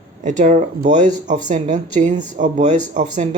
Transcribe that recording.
এটার voice of sentence, change of voice of sentence.